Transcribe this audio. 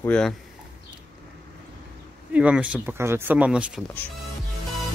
I wam jeszcze pokażę, co mam na sprzedaż.